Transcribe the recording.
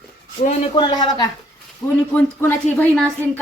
कोणी कोणाला हा बघा, कोणी कोणाची बहीण असली.